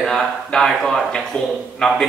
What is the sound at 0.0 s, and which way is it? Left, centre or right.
A man's voice, centre.